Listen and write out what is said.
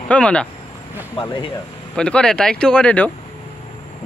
অ মনা। পালেহি আৰু। কৈ দে, তাৰিখটো কৈ দে তো।